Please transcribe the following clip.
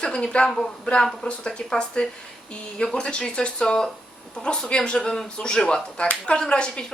Tego nie brałam, bo brałam po prostu takie pasty i jogurty, czyli coś, co po prostu wiem, żebym zużyła to, tak? W każdym razie 5%